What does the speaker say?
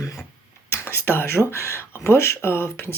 стажу, або ж в